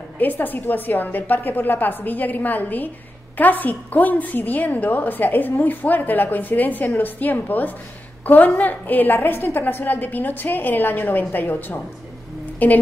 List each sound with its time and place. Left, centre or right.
0.2 s a woman's voice: left